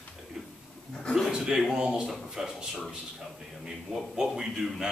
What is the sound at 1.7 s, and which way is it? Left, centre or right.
Speech, centre.